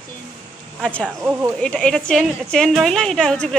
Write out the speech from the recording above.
ଆଚ୍ଛା, ଓହୋ, ଏଇଟା ଚେନ୍ ରହିଲା, ଏଇଟା ହେଉଛି।